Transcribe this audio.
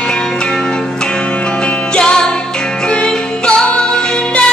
Yeah, free falling.